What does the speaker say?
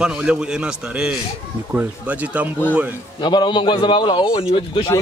Bana ole ena starehe. Ni kweli. Bajitambue. Na bara mangwaza baula o ni wetu.